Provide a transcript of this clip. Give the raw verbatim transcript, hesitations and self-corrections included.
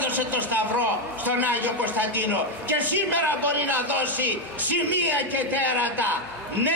Έδωσε το σταυρό στον Άγιο Κωνσταντίνο και σήμερα μπορεί να δώσει σημεία και τέρατα. Ναι.